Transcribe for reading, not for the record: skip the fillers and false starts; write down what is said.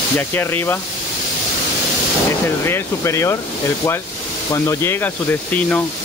Y aquí arriba es el riel superior, el cual cuando llega a su destino